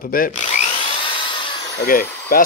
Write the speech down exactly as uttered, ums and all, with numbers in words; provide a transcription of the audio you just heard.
A bit. Okay, fast.